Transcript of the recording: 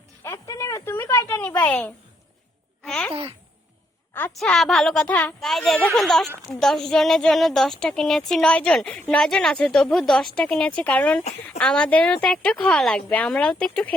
একটা নেবে, তুমি কয়টা নিবে? হ্যাঁ, আচ্ছা ভালো কথা। গাইজ, এই দেখুন 10 জনের জন্য 10টা কিনেছি, 9 জন আছে, তবু 10টা কিনেছি, কারণ আমাদেরও তো একটা খাওয়া লাগবে, আমরাও তো একটু।